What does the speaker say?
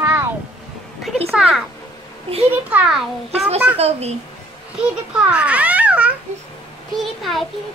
Pie. PewDiePie. PewDiePie. Kiss mo si Kobe. PewDiePie. PewDiePie.